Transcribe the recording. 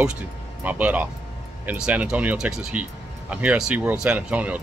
Roasting my butt off in the San Antonio, Texas heat. I'm here at SeaWorld San Antonio.